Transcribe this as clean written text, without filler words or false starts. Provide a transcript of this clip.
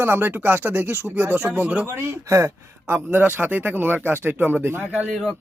আমরা একটু কাজটা দেখি সুপ্রিয় দর্শক বন্ধুরা। হ্যাঁ, আপনারা সাথেই থাকুন, ওনার কাজটা একটু আমরা দেখি। মা কালী।